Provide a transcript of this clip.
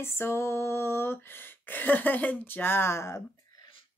Soul. Good job.